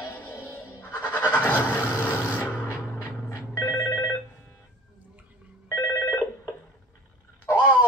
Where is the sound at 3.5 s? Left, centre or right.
Left.